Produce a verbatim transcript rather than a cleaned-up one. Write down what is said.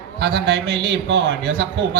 ถ้าท่านใดไม่รีบก็เดี๋ยวสักครู่ก็